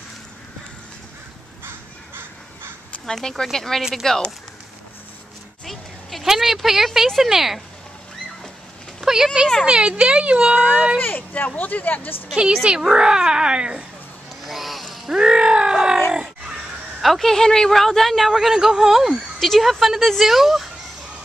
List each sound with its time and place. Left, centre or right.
1.6 s crow: right
3.1 s speech: centre
5.7 s a sound: centre
6.2 s speech: centre
9.0 s speech: centre
11.0 s speech: left
12.6 s a child's voice: centre
14.4 s a sound: centre
15.1 s a sound: centre
17.0 s speech: centre